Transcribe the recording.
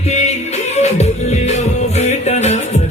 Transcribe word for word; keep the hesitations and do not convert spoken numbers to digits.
বললিও বেটা না।